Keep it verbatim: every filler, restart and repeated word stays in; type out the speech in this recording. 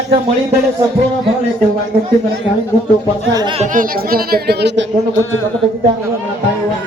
ಮಳಿ ಬೆಳೆ ಸಂಪೂರ್ಣ ಬರಲೈತೆವ್ವ. ಮುಟ್ಟಿ ಮೇಲೆ ಕಾಳಿ ಮುಟ್ಟು ಪರ್ಸಾಯ ಬಟ್ಟೆ ಕಣಜ ಕಟ್ಟಿ ರೈತರು ಕಣ್ಣು ಮುಚ್ಚಿ ಕಣ್ಣು ತೆಗಿತಾರ ನನ್ನ ತಾಯಿವ್ವ.